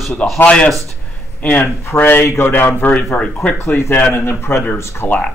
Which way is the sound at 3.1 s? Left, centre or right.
Left.